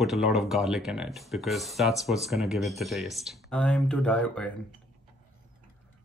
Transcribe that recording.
Put a lot of garlic in it because that's what's gonna give it the taste. Time to dive in.